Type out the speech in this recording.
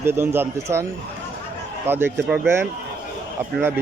বেদন জানতে চান তা দেখতে পারবেন আপনারা।